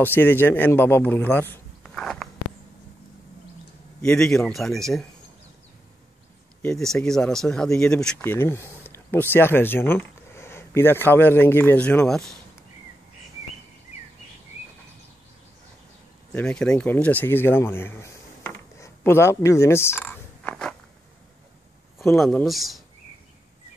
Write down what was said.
Tavsiye edeceğim en baba burgular. 7 gram tanesi. 7-8 arası. Hadi 7,5 diyelim. Bu siyah versiyonu. Bir de kahverengi versiyonu var. Demek ki renk olunca 8 gram oluyor. Bu da bildiğimiz kullandığımız.